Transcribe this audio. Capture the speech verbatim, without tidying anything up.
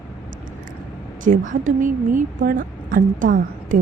जेव्हा तुम्ही मीपण आणता.